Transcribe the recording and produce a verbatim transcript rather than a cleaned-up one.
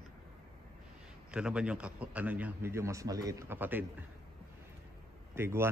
Ito naman yung kako- ano niya, medyo mas maliit na kapatid. Tiguan.